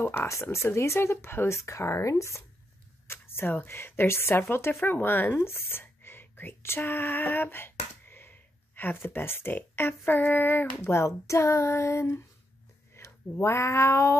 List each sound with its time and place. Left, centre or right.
0.0 s speech: left
3.1 s speech: left